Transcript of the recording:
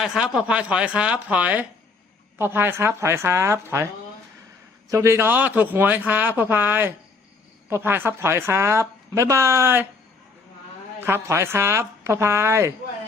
ครับพ่อพายถอยครับ ถอย พ่อพายครับ ถอยครับ ถอย โชคดีเนาะถูกหวยครับพ่อพาย พ่อพายครับถอยครับบ๊ายบาย ครับถอยครับพ่อพาย